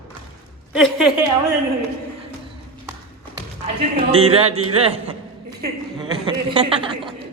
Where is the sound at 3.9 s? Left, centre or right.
Centre.